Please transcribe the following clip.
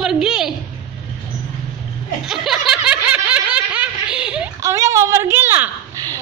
Pergi. Omnya mau pergi lah.